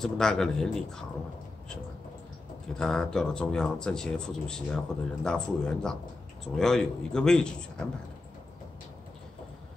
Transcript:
这么大个人，你扛了是吧？给他调到中央政协副主席啊，或者人大副委员长，总要有一个位置去安排他。